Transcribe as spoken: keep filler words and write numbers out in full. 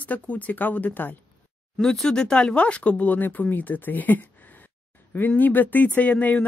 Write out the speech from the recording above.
Таку цікаву деталь. Ну, цю деталь важко було не помітити. Він ніби тицяє нею.